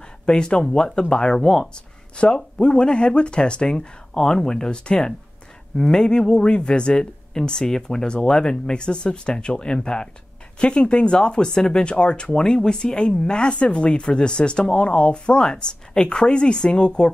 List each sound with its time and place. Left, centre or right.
0.2 s speech: left
2.1 s speech: left